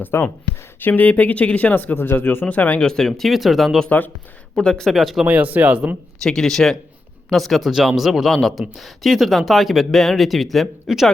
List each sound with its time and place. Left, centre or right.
0.1 s speech: left
0.8 s speech: left
2.8 s speech: centre
3.1 s speech: centre
3.8 s speech: left
4.6 s speech: centre
4.9 s speech: centre
5.2 s speech: right
6.2 s speech: centre